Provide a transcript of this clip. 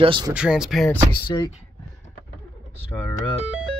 Just for transparency's sake, start her up.